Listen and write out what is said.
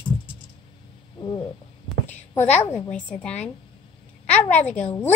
Ooh. Well, that was a waste of time. I'd rather go.